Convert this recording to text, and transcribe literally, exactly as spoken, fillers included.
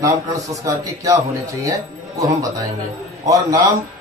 नामकरण संस्कार के क्या होने चाहिए वो हम बताएंगे। और नाम।